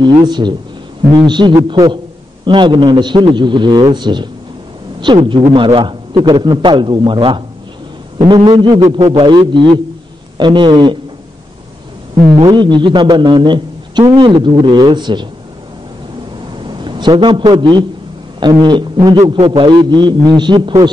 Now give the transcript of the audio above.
ཟེར། མིང་གཞི་གི་ཕོ་ལྔ་གི་ནང་ནས་བཞི་ལ་འཇུག་གི་རེད་ཟེར། གཅིག་ལ་འཇུག་གི་མ་རེད་བ། དེ་ག་རེ་ཟེར་ན་པ་ལ་འཇུག་གི་མ་རེད་བ། དེ་ནས་སྔོན་འཇུག་གི་ཕོ་བ་ཡིག་དེ་ཨ་ནི་མོ་ཡིག་20་ཐམ་པ་ནང་ནས་12་ལ་འགྲོ་གི་རེད་ཟེར། བྱས་ཙང་ཕོ་དེ་ཨ་ནི་སྔོན་འཇུག་ཕོ་བ་ཡིག་དེ་མིང་གཞིའི་ཕོ།